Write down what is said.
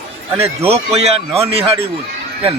અને જો કોઈ આ ન નિહાળી હોય કે.